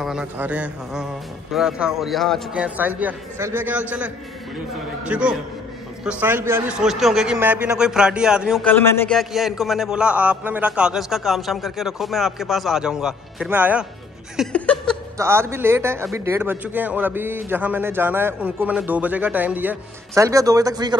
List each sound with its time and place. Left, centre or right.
0.0 s a man's voice: centre
15.1 s a man's voice: centre